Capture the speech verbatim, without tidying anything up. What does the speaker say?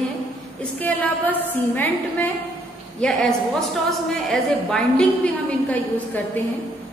हैं। इसके अलावा सीमेंट में या एस्बेस्टॉस में as a binding भी हम इनका यूज करते हैं।